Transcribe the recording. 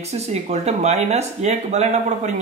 X is equal to minus ஏக்கு பதிலாக என்ன போட போறீங்க?